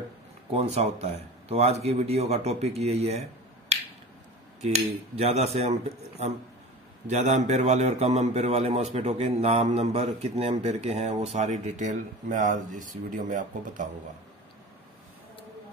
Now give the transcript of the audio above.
कौन सा होता है। तो आज की वीडियो का टॉपिक यही है कि ज़्यादा एम्पेयर वाले और कम एम्पेयर वाले मॉस्फेटों के नाम, नंबर, कितने एम्पेयर के हैं, वो सारी डिटेल मैं आज इस वीडियो में आपको बताऊंगा।